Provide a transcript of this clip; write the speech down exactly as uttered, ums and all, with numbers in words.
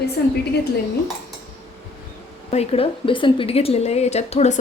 बेसन पीठ घेतलं आहे मी. इकडं बेसन पीठ घेतलेलं आहे. याच्यात थोडंसं.